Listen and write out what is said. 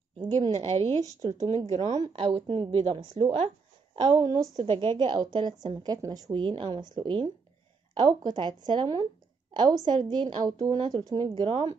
جبنة قريش 300 جرام، أو 2 بيضة مسلوقة، أو نص دجاجة، أو 3 سمكات مشويين أو مسلوقين، أو قطعة سلمون، أو سردين أو تونة 300 جرام.